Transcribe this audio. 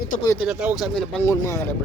Ito po yung tinatawag sa amin na bangon, mga kadriver.